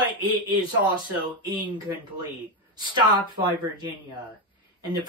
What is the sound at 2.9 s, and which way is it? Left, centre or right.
Speech, centre.